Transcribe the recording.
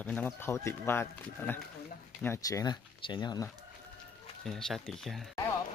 Nó mà phao tị va tị nó nè, nhà chế nè, chế nhau nè, chế nhau sát tị kia.